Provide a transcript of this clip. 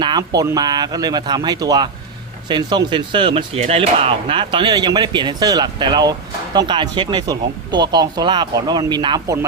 น้ำปนมาก็เลยมาทำให้ตัว เซนเซอร์มันเสียได้หรือเปล่านะ ตอนนี้เรายังไม่ได้เปลี่ยนเซนเซอร์หรอกแต่เราต้องการเช็คในส่วนของตัวกรองโซล่าก่อนว่ามันมีน้ำปนมา